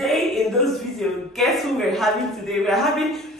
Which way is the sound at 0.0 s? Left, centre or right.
Centre.